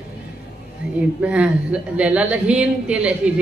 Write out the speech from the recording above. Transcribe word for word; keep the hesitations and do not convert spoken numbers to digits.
Le la la hin te le hi.